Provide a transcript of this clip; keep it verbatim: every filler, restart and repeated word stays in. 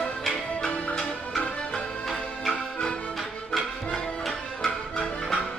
(no speech)